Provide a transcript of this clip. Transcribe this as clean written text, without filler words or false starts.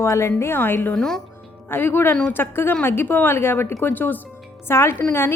ఆయిల్లోను. అవి కూడాను చక్కగా మగ్గిపోవాలి కాబట్టి కొంచెం సాల్ట్ని కానీ.